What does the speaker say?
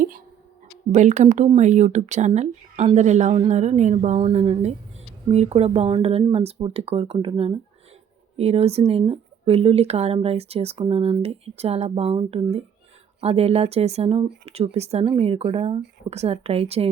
Welcome to my YouTube channel. అందరు ఎలా ఉన్నారు? నేను బాగున్నానండి. మీరు కూడా బాగుండాలని మనస్ఫూర్తి కోరుకుంటున్నాను. ఈరోజు నేను వెల్లుల్లి కారం రైస్ చేసుకున్నానండి. చాలా బాగుంటుంది. అది ఎలా చేశానో చూపిస్తాను, మీరు కూడా ఒకసారి ట్రై చేయండి.